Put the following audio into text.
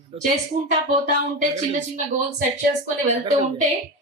చేసుకుంటా పోతా ఉంటే, చిన్న చిన్న గోల్స్ సెట్ చేసుకొని వెళ్తూ ఉంటే.